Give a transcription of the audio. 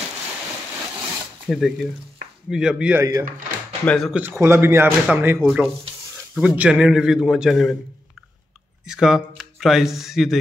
ये देखिए, ये अभी आई है, मैं इसको कुछ खोला भी नहीं, आपके सामने ही खोल रहा हूँ। बिल्कुल जेन्युइन रिव्यू दूंगा, जेन्युइन। इसका प्राइस ये देखिए।